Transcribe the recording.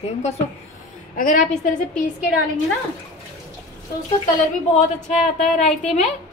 उनका अगर आप इस तरह से पीस के डालेंगे ना तो उसका कलर भी बहुत अच्छा आता है रायते में।